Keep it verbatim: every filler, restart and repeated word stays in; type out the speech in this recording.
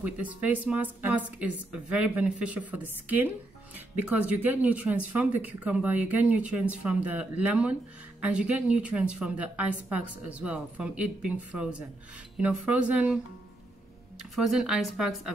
With this face mask, mask is very beneficial for the skin because you get nutrients from the cucumber, you get nutrients from the lemon, and you get nutrients from the ice packs as well, from it being frozen. You know, frozen, frozen ice packs are